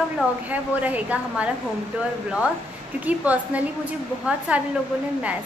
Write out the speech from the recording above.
vlog है वो रहेगा हमारा home tour vlog, क्योंकि पर्सनली मुझे बहुत सारे लोगों ने